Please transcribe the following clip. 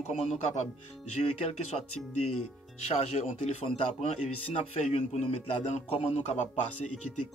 Kòman nou kapab jere kèlkeswa tip de chajè yon telefòn ta pran, epi si n ap fè youn pou nou met ladan l, kòman nou kapab pase e ki.